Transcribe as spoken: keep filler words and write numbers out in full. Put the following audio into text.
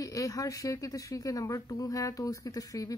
हर शेर की तशरीह के नंबर टू है, तो उसकी तशरीह भी।